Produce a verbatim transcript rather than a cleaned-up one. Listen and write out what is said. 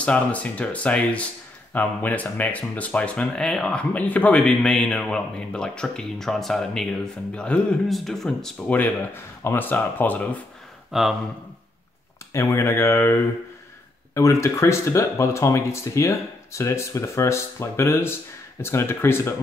Start in the center, it says um, when it's at maximum displacement, and uh, you could probably be mean, and well, not mean, but like tricky and try and start at negative and be like, oh, who's the difference? But whatever, I'm gonna start at positive. Um, and we're gonna go, it would have decreased a bit by the time it gets to here. So that's where the first like bit is. It's gonna decrease a bit.